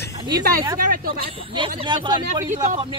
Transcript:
He buy cigarette over. Yes, me have the police come.